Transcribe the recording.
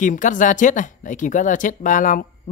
Kìm cắt da chết này. Đấy, kìm cắt da chết 35.